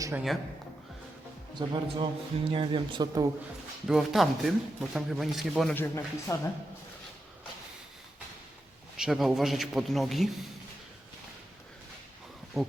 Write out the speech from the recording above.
Pomieszczenie. Za bardzo nie wiem, co to było w tamtym, bo tam chyba nic nie było na drzwiach napisane. Trzeba uważać pod nogi. O.